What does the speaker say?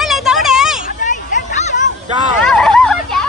Ly Tú đi. Trời.